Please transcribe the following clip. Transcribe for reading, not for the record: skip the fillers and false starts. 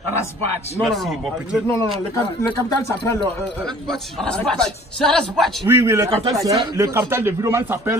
Rasbach. Merci, Non, non, non. mon petit. Non, non, non, le capital s'appelle Rasbach. C'est Rasbach. Oui, le capital, c'est le capital de Vidéoman s'appelle.